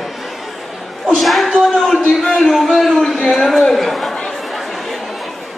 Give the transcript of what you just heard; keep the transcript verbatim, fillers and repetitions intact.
واش عنده أنا ولدي؟ مالو مالو ولدي أنا مالو.